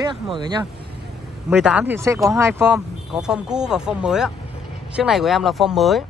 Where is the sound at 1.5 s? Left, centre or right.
Centre.